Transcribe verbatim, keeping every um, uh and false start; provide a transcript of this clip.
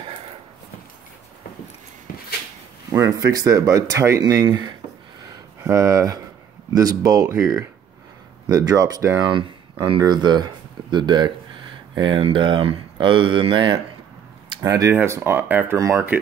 We're gonna fix that by tightening uh, this bolt here that drops down under the, the deck. And um, other than that, I did have some aftermarket.